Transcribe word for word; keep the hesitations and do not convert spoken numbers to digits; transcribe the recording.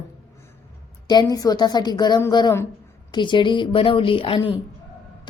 त्यांनी स्वतःसाठी गरम गरम खिचडी बनवली आणि.